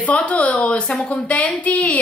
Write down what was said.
Foto, siamo contenti.